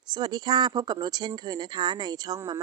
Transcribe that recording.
สวัสดีค่ะ พบกับนุชเช่นเคยนะคะ ในช่องมา